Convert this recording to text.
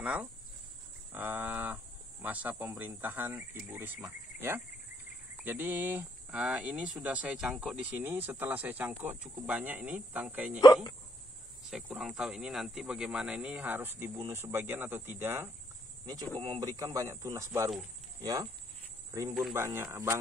Masa pemerintahan Ibu Risma ya. Jadi ini sudah saya cangkok di sini. Setelah saya cangkok cukup banyak ini tangkainya ini. Saya kurang tahu ini nanti bagaimana, ini harus dibunuh sebagian atau tidak. Ini cukup memberikan banyak tunas baru ya. Rimbun banyak.